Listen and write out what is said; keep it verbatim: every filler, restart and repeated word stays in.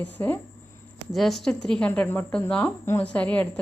Just three hundred மட்டும்தான். மூணு சாரீ எடுத்து.